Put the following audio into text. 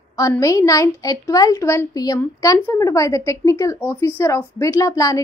On May 9th at 12:12 p.m., confirmed by the technical officer of Birla Planet.